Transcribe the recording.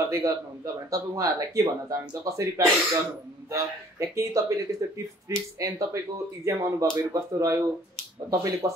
गर्दै गर्नुहुन्छ भने तपाईँ उहाँहरूलाई के भन्न चाहनुहुन्छ, कसरी प्र्याक्टिस गर्नु भन्नुहुन्छ, या केही तपाईँले त्यस्तो tips tricks and तपाईँको इक्जाम अनुभवहरू कस्तो रह्यो, तपाईँले?